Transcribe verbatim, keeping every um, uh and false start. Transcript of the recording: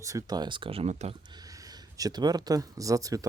Цвітає, скажімо так. Четверте зацвітає.